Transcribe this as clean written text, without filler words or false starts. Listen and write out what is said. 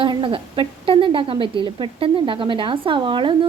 പെട്ടെന്ന് ഉണ്ടാക്കാൻ പറ്റിയില്ല, പെട്ടെന്ന് ഉണ്ടാക്കാൻ പറ്റില്ല. ആ സവാള ഒന്ന്.